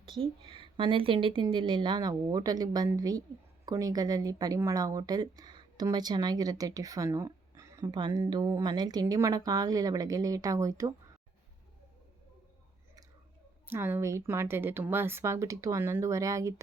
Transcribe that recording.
ಮನೇಲಿ ತಿಂಡಿ ತಿಂದಿರಲಿಲ್ಲ. ನಾವು ಹೋಟೆಲಿಗೆ ಬಂದ್ವಿ. ಕುಣಿಗಲಲ್ಲಿ ಪರಿಮಳ ಹೋಟೆಲ್ ತುಂಬ ಚೆನ್ನಾಗಿರುತ್ತೆ ಟಿಫನು. ಬಂದು ಮನೇಲಿ ತಿಂಡಿ ಮಾಡೋಕ್ಕಾಗಲಿಲ್ಲ, ಬೆಳಗ್ಗೆ ಲೇಟಾಗೋಯಿತು. ನಾನು ವೆಯ್ಟ್ ಮಾಡ್ತಾಯಿದ್ದೆ, ತುಂಬ ಹಸ್ವಾಗ್ಬಿಟ್ಟಿತ್ತು, 11:30 ಆಗಿತ್ತು.